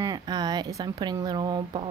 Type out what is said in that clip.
Is I'm putting little ball